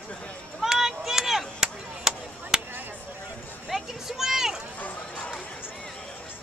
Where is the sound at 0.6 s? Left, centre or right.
Centre.